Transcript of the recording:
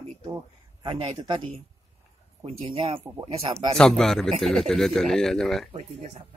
Itu hanya itu tadi. Kuncinya pupuknya sabar. Sabar, betul betul betul. Iya, coba. Kuncinya sabar.